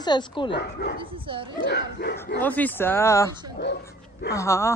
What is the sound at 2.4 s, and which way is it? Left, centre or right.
Speech, centre.